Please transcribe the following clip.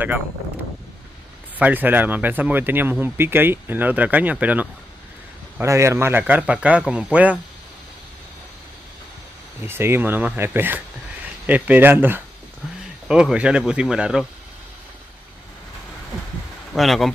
Sacamos. Falsa alarma. Pensamos que teníamos un pique ahí en la otra caña, pero no. Ahora voy a armar la carpa acá como pueda. Y seguimos nomás esperando. Ojo, ya le pusimos el arroz. Bueno,